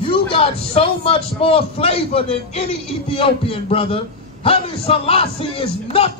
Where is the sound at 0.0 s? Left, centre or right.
Centre.